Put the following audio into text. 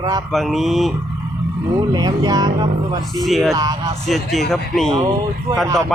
ครับ ฝั่งนี้ หมูแหลมยางครับสวัสดี เสีย ลาครับ เสียเจครับนี่ คันต่อไป